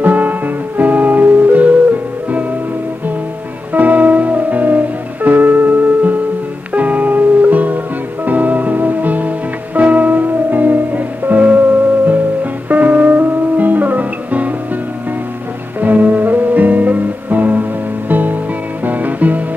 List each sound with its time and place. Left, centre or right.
0.0 s music: right
3.7 s music: right
12.6 s music: right
15.8 s music: right